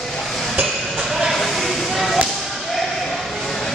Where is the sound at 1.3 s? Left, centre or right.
Centre.